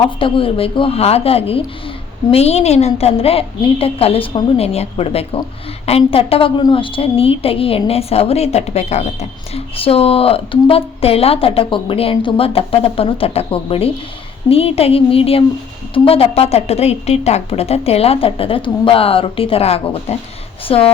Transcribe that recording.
ಸಾಫ್ಟಾಗೂ ಇರಬೇಕು. ಹಾಗಾಗಿ ಮೇಯ್ನ್ ಏನಂತಂದರೆ ನೀಟಾಗಿ ಕಲಿಸ್ಕೊಂಡು ನೆನೆಯಕ್ಕೆ ಬಿಡಬೇಕು. ಆ್ಯಂಡ್ ತಟ್ಟವಾಗ್ಲೂ ಅಷ್ಟೇ ನೀಟಾಗಿ ಎಣ್ಣೆ ಸವರಿ ತಟ್ಟಬೇಕಾಗತ್ತೆ. ಸೊ ತುಂಬ ತೆಳ ತಟ್ಟಕ್ಕೆ ಹೋಗ್ಬೇಡಿ ಆ್ಯಂಡ್ ತುಂಬ ದಪ್ಪ ದಪ್ಪನೂ ತಟ್ಟಕ್ಕೆ ಹೋಗ್ಬೇಡಿ. ನೀಟಾಗಿ ಮೀಡಿಯಮ್. ತುಂಬ ದಪ್ಪ ತಟ್ಟಿದ್ರೆ ಹಿಟ್ಟಿಟ್ಟಾಗ್ಬಿಡುತ್ತೆ, ತೆಳ ತಟ್ಟಿದ್ರೆ ತುಂಬ ರೊಟ್ಟಿ ಥರ ಆಗೋಗುತ್ತೆ. ಸೊ.